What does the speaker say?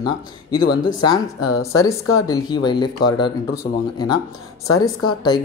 இது வந்து Sariska Delhi wild life corridor என்று சொல்லுவாங்க. ஏன்னா சரிஸ்கா டைகர்.